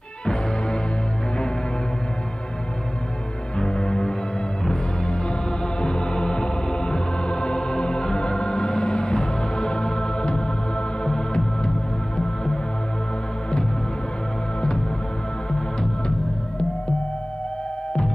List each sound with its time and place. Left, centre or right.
0.2 s music: left
3.5 s music: left
11.1 s organ: left